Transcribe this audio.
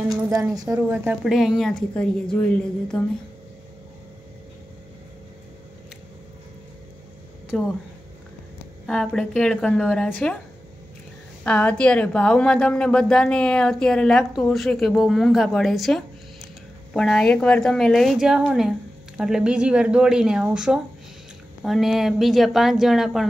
મુદ્દાની શરૂઆત આપણે અહીંયાથી કરીએ, જોઈ લેજો તમે. જો આ આપણે કેળ કંદોરા છે. આ અત્યારે ભાવમાં તમને બધાને અત્યારે લાગતું હશે કે બહુ મોંઘા પડે છે, પણ આ એકવાર તમે લઈ જાઓ ને એટલે બીજી વાર દોડીને આવશો અને બીજા 5 જણા પણ.